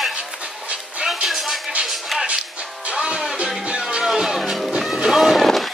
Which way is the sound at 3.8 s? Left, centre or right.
Centre.